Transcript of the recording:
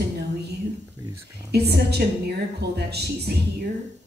To know you. Please, God. It's such a miracle that she's here.